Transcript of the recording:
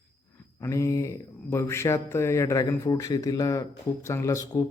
आणि भविष्यात या ड्रॅगन फ्रूट शेतीला खूप चांगला स्कोप.